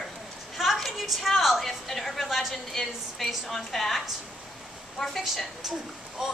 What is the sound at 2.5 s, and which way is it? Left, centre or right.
A woman's voice, centre.